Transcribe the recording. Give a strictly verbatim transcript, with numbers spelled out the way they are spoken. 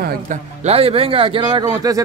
Aquí está. Gladys, venga, quiero hablar con usted.